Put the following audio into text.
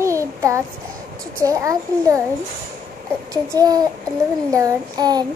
Das. Today I will learn and.